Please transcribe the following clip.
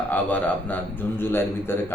আবার আপনার জুন জুলাইয়ের ভিতরে।